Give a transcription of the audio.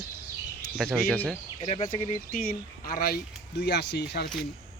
বেচা হইতেছে? এটা বেচা কিনি 3, 2.5, 2.80, 3.5।